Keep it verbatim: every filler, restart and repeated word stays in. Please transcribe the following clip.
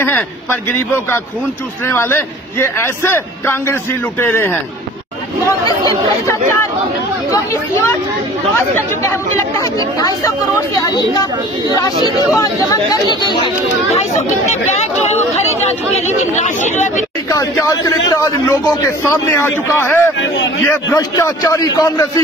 हैं, पर गरीबों का खून चूसने वाले ये ऐसे कांग्रेसी लुटेरे हैं। कांग्रेस के भ्रष्टाचार जो अपनी सीमा क्रॉस कर चुका है, मुझे लगता है कि ढाई सौ करोड़ से अधिक का राशि थी वो आज जमा कर ली गई है। ढाई सौ कितने बैग जो है वो भरे जा चुके हैं, लेकिन राशि जो है का चाल चरित्र आज लोगों के सामने आ चुका है। ये भ्रष्टाचारी कांग्रेसी।